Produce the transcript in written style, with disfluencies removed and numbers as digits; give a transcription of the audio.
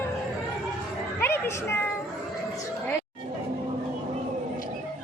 Hare Krishna.